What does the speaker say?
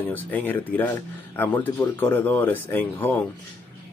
En retirar a múltiples corredores en home.